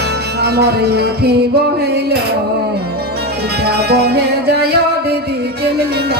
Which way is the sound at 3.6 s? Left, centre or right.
Right.